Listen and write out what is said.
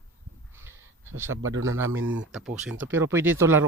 Sa Sabado na namin tapusin to. Pero pwede ito laro.